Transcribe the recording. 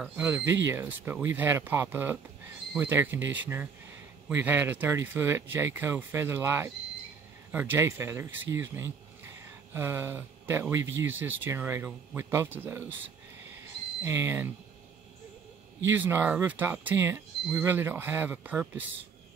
Other videos, but we've had a pop-up with air conditioner. We've had a 30-foot Jayco Featherlight, or Jay Feather, excuse me, that we've used this generator with both of those. And using our rooftop tent, we really don't have a purpose.